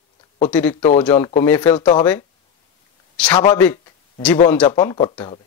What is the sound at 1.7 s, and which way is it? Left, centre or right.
Speech, centre.